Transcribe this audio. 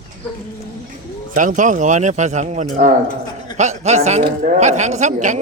สังทองกับว่าเนี่ยพระสังมัน พระสังพระถังซ้ำจัง